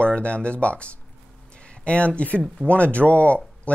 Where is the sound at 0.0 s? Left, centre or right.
Left.